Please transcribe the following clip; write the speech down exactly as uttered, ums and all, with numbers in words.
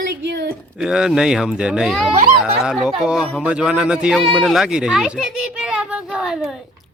એ નહીં સમજે, નહીં સમજે. આ લોકો સમજવાના નથી એવું મને લાગી રહ્યું છે. પેલા ભગવાન.